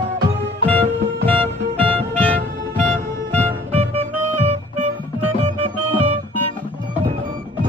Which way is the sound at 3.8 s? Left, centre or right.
Right.